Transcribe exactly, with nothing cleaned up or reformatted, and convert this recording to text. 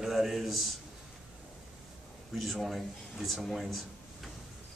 That is, we just want to get some wins.